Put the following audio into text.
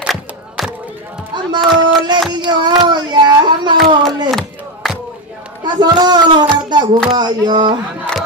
Ama ole yo ya ama ole. Kasololo narda gubayo.